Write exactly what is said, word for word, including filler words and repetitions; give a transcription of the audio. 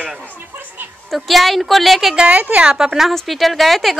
तो क्या इनको लेके गए थे आप अपना हॉस्पिटल गए थे?